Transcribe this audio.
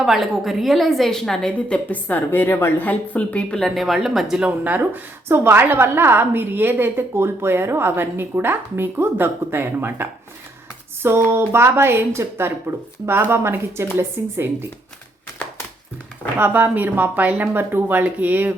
వాళ్ళకి ఒక రియలైజేషన్ అనేది తెప్పిస్తారు. వేరే వాళ్ళు హెల్ప్ఫుల్ పీపుల్ అనే వాళ్ళు మధ్యలో ఉన్నారు. సో వాళ్ళ వల్ల మీరు ఏదైతే కోల్పోయారో అవన్నీ కూడా మీకు దక్కుతాయి అన్నమాట. సో బాబా ఏం చెప్తారు ఇప్పుడు? బాబా మనకిచ్చే బ్లెస్సింగ్స్ ఏంటి? బాబా మీరు మా పైల్ నెంబర్ 2 వాళ్ళకి ఏ